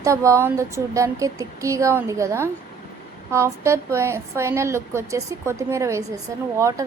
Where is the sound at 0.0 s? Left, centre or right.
Centre.